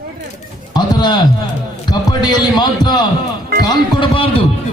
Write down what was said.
ಅದರ ಕಬಡ್ಡಿಯಲ್ಲಿ ಮಾತ್ರ ಕಾಲ್ ಕೊಡಬಾರ್ದು.